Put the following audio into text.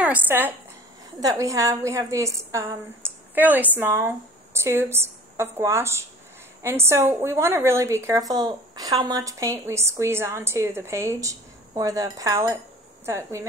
Our set that we have these fairly small tubes of gouache, and so we want to really be careful how much paint we squeeze onto the page or the palette that we